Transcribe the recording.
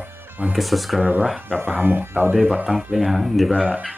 1K subscriber-ba gapahamo. Da·ode batangpilengaha, indiba